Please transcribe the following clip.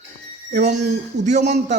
এবং উদীয়মান।